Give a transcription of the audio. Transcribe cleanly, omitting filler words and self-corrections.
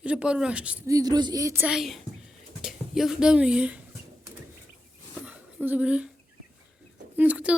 Вже пару раз чистив, друзі, яйця є. Я вже давно є. Ну, забери. Не скотила.